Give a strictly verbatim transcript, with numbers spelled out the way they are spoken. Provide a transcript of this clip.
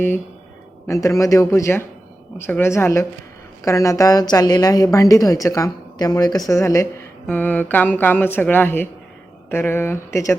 नंतर मग देवपूजा सगळं झालं, कारण आता चाललेलं आहे भांडी धुवायचं काम. त्यामुळे कसं झालं आहे, काम कामच सगळं आहे. तर त्याच्यात.